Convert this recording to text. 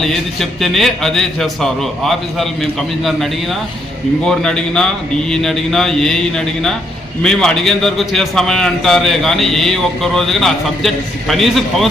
ఏది చెప్తేనే అదే చేస్తారు ఆఫీసర్లు. మేము కమిషనర్ని అడిగినా, ఇంకోరిని అడిగినా, డిఈని అడిగినా, ఏఈని అడిగినా మేము అడిగేంత వరకు చేస్తామని అంటారే కానీ ఏ ఒక్క రోజు కానీ ఆ సబ్జెక్ట్ కనీసం.